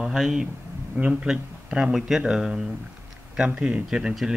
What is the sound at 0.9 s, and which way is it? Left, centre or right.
Speech, centre.